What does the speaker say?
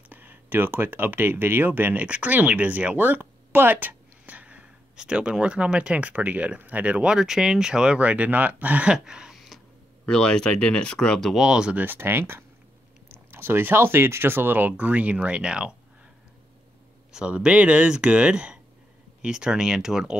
Do a quick update video. Been extremely busy at work, but still been working on my tanks pretty good. I did a water change, however, I did not realized I didn't scrub the walls of this tank. So he's healthy, it's just a little green right now. So the betta is good. He's turning into an